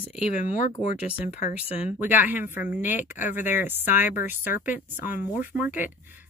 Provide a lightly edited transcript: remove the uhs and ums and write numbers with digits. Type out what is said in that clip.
Even more gorgeous in person. We got him from Nick over there at Cyber Serpents on Morph Market.